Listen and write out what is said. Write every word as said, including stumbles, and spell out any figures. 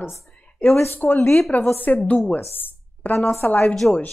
Eu escolhi para você duas, para nossa live de hoje.